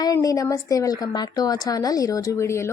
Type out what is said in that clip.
Hi అండి, నమస్తే. Welcome back to our channel. ఈరోజు వీడియోలో